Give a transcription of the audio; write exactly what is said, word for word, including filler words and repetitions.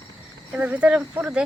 এবার ভিতরে পুরো দে।